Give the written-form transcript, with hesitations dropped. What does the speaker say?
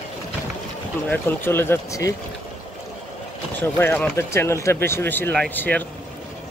আমরা এখন চলে যাচ্ছি। সবাই আমাদের চ্যানেলটা বেশি বেশি লাইক শেয়ার।